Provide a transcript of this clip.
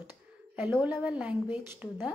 A low-level language to the